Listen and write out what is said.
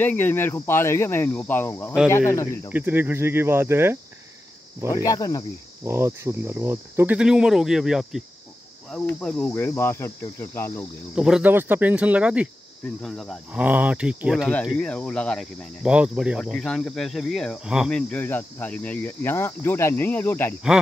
देंगे मेरे को, पालेंगे, मैं इनको पालूंगा। और क्या करना फिर? कितनी खुशी की बात है। और क्या करना फिर? बहुत सुंदर, बहुत। तो कितनी उम्र होगी अभी आपकी? ऊपर हो गए 62-63 साल हो गए। तो वृद्धावस्था पेंशन लगा दी? पेंशन लगा दी। हाँ ठीक किया, ठीक किया। वो लगा रखी मैंने। बहुत बढ़िया। और किसान के पैसे भी है। हाँ। जमीन जायदाद सारी मेरी है। यहाँ दो टाली नहीं है, दो टाली। हाँ।